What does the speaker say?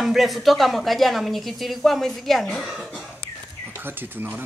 Mrefu toka mwaka jana mwenyekiti, ilikuwa mwezi gani? Wakati tunaona.